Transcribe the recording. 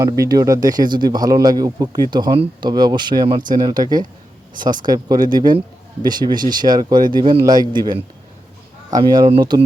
আমার ভিডিওটা দেখে যদি ভালো লাগে, উপকৃত হন, তবে অবশ্যই আমার চ্যানেলটাকে সাবস্ক্রাইব করে দিবেন, বেশি বেশি শেয়ার করে দিবেন, লাইক দিবেন। আমি আরও নতুন।